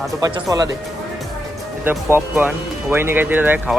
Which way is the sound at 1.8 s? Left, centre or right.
Centre.